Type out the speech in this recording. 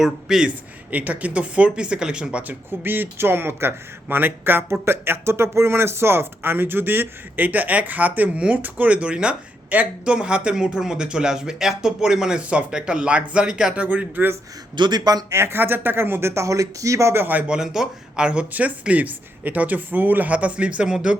Piece, এটা কিন্তু 4 পিসের কালেকশন পাচ্ছেন, খুবই চমৎকার। মানে কাপড়টা এতটা পরিমাণে সফট, আমি যদি এটা এক হাতে মুঠ করে ধরি না, একদম হাতের মুঠোর মধ্যে চলে আসবে, এত পরিমাণে সফট। একটা luxury category dress যদি পান 1000 টাকার মধ্যে, তাহলে কিভাবে হয় বলেন তো? আর হচ্ছে স্লিভস, এটা হচ্ছে ফুল হাতা স্লিভসের মধ্যেও।